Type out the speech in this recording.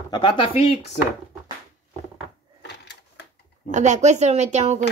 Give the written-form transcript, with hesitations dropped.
La Patafix! Vabbè, questo lo mettiamo così.